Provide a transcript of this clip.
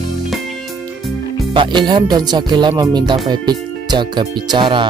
Pak Ilham dan Shakila meminta Feby jaga bicara.